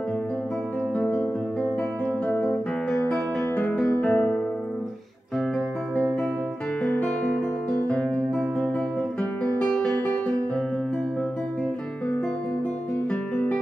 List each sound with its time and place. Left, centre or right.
0.9 s music: left
4.0 s music: left
6.8 s guitar: left
7.9 s music: centre
13.1 s guitar: centre